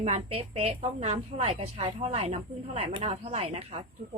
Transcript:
มาณเป๊ะๆต้องน้ำเท่าไหร่กระชายเท่าไหร่น้ำผึ้งเท่าไหร่มะนาวเท่าไหร่นะคะทุกคน